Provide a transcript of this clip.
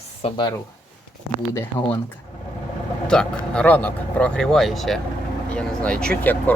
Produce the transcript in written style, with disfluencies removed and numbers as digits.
Соберу. Буде гонка. Так, ранок, прогріваюся. Я не знаю, чуть як.